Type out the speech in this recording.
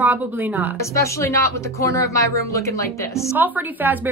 Probably not. Especially not with the corner of my room looking like this. Call Freddy Fazbear.